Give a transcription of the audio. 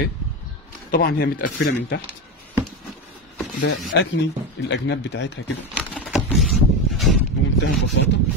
طبعا هي متقفله من تحت، بأتني الاجناب بتاعتها كده بمنتهى البساطة.